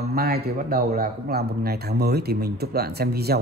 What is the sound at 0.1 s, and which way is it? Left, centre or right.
Speech, right.